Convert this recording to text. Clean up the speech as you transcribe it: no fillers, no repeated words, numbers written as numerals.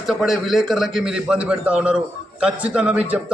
కష్టపడే విలేకరులకి మీరు ఇబ్బంది పెడతా ఉన్నారు. ఖచ్చితంగా మీకు చెప్తా.